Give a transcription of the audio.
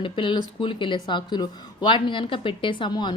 పిల్లలు స్కూల్కి వెళ్ళే సాక్సులు వాటిని కనుక పెట్టేసాము.